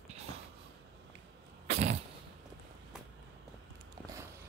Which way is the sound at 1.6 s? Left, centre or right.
Right.